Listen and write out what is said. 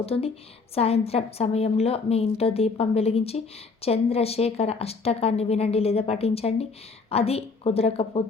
అవుతుంది. సాయంత్రం సమయంలో మీ ఇంట్లో దీపం వెలిగించి చంద్రశేఖర అష్టకాన్ని వినండి లేదా పఠించండి. అది కుదరకపోతే.